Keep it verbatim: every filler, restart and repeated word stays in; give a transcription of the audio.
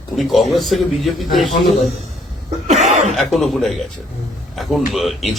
উনি কংগ্রেস থেকে বিজেপিতে এসেছিলেন, এখন ওখানে গেছেন। এখন।